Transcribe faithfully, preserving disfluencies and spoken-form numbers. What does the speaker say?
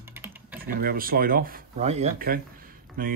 You're going to be able to slide off. Right, yeah. Okay. Now you